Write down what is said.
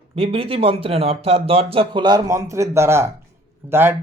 বিবৃতি মন্ত্রেণ অর্থাৎ দরজা খোলার মন্ত্রের দ্বারা। দ্যাট.